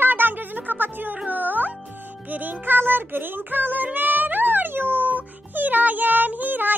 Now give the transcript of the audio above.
Tekrardan gözümü kapatıyorum. Green color, green color, where are you? Here I am, here.